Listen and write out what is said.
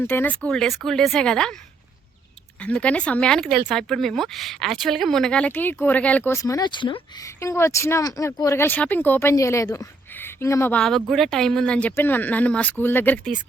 ఎంతైనా స్కూల్ డేసే కదా, అందుకని సమయానికి తెలుసా. ఇప్పుడు మేము యాక్చువల్గా మునగాలకి కూరగాయల కోసమని వచ్చినాం. ఇంక వచ్చినాం, ఇంకా కూరగాయల షాప్ ఇంక ఓపెన్ చేయలేదు. ఇంకా మా బాబాకు కూడా టైం ఉందని చెప్పి నన్ను మా స్కూల్ దగ్గరికి.